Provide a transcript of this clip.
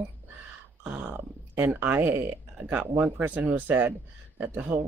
And I got one person who said that the whole